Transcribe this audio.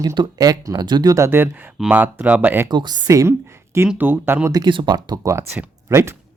কিন্তু এক না, যদিও তাদের মাত্রা বা একক সেম, কিন্তু তার মধ্যে কিছু পার্থক্য আছে, রাইট?